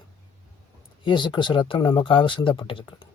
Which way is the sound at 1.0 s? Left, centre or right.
Centre.